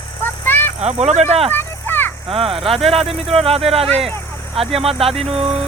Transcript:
હા, બોલો બેટા. હા, રાધે રાધે મિત્રો, રાધે રાધે. આજે અમારા દાદીનું.